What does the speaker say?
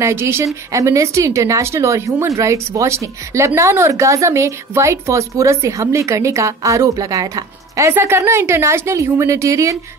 Organisation, amnesty international और human rights watch ने Lebanon और गाजा में व्हाइट फास्फोरस से हमले करने का आरोप लगाया था। ऐसा करना इंटरनेशनल ह्यूमैनिटेरियन